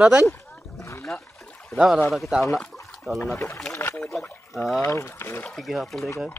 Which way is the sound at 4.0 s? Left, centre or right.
Centre.